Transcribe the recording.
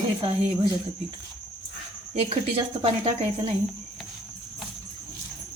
घ्यायचं आहे भज्याचं पीठ. एक खट्टी जास्त पाणी टाकायचं नाही.